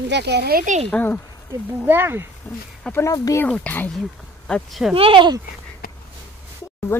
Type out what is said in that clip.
क्या कह रहे थे कि बुआ अपना बैग उठा लियो। अच्छा।